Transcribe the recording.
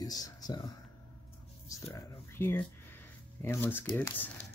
So let's throw that over here, and let's get